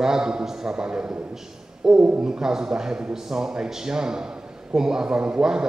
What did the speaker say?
Dos trabalhadores, ou, no caso da Revolução Haitiana, como a vanguarda.